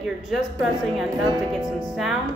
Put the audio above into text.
You're just pressing enough to get some sound.